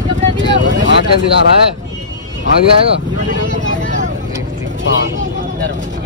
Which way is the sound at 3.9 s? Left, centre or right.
Right.